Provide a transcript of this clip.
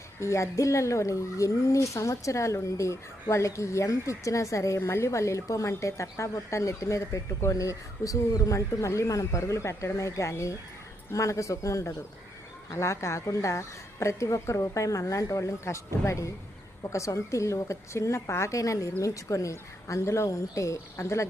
ఈ అద్దిళ్ళలోని ఎన్ని సంవత్సరాలు ఉండి వాళ్ళకి ఎంత ఇచ్చినా సరే మళ్ళీ వాళ్ళు వెళ్ళిపోమంటే తట్టాబుట్టా నెత్తి మీద పెట్టుకొని ఉసూరుమంటూ మళ్ళీ మనం పరుగులు పెట్టడమే కానీ మనకు సుఖం ఉండదు. అలా కాకుండా ప్రతి ఒక్క రూపాయి మనలాంటి వాళ్ళని కష్టపడి ఒక సొంత ఇల్లు, ఒక చిన్న పాకైనా నిర్మించుకొని అందులో ఉంటే అందులో.